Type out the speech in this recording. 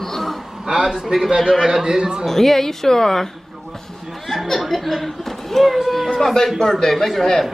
I just pick it back up like I did this morning. Yeah, you sure are. It's my baby's birthday. Make her happy.